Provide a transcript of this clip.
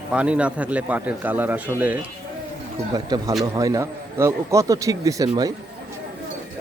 পানি না থাকলে পাটের কালার আসলে খুব একটা ভালো হয় না। তো কত ঠিক দিছেন ভাই?